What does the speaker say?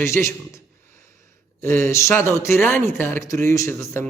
60. Shadow Tyranitar, który już jest dostępny.